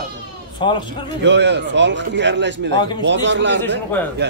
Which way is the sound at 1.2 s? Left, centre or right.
Right.